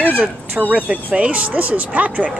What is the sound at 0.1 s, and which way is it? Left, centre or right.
Speech, right.